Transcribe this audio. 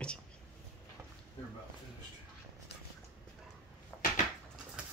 They're about finished.